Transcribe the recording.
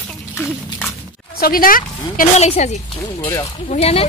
চকীদা, কেনেকুৱা লাগিছে আজি? বঢ়িয়া নে?